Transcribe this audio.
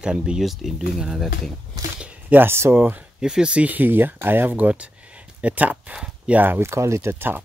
Can be used in doing another thing. Yeah, so if you see here, I have got a tap. Yeah, we call it a tap.